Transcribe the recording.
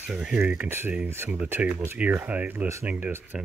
So here you can see some of the tables: ear height, listening distance.